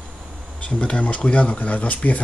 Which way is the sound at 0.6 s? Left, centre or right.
Left.